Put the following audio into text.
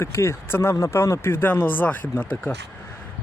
Такий, це нам, напевно, південно-західна така.